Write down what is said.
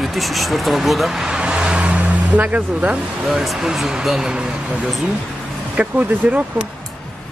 2004 года. На газу, да? Да, используем в данный момент на газу. Какую дозировку?